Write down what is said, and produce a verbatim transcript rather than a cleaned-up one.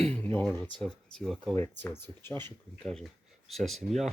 У нього вже це ціла колекція цих чашок. Він каже, вся сім'я.